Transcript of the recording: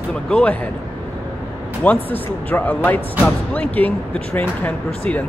Them a go-ahead. Once this light stops blinking, the train can proceed. And